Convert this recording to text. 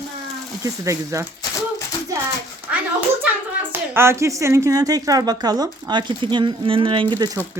İkisi de güzel. Çok güzel. Anne, okul çantama asıyorum. Akif, seninkine tekrar bakalım. Akif'in rengi de çok güzel.